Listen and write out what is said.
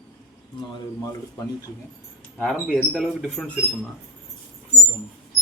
இந்த மாதிரி ஒரு மாடல் எடுத்து பண்ணிகிட்ருக்கேன். நரம்பு எந்த அளவுக்கு டிஃப்ரென்ஸ் இருக்குன்னா.